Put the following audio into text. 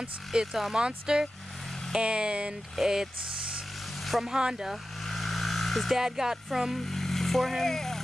It's a Monster, and it's from Honda. His dad got for him.